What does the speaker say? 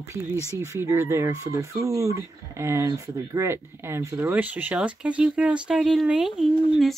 PVC feeder there for their food and for their grit and for their oyster shells, because you girls started laying this.